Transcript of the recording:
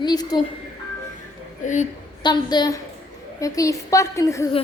Ліфту. Там, де який в паркінг.